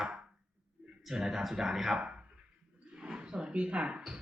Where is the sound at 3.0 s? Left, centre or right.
Right.